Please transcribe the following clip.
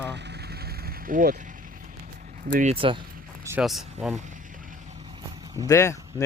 Вот. Дивіться, зараз вам. Де не.